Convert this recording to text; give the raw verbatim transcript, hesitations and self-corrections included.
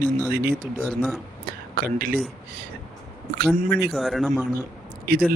എന്നതിനെ തുടർന്ന് കണ്ടില്ലേ, കൺമണി കാരണമാണ് ഇതെല്ലാം.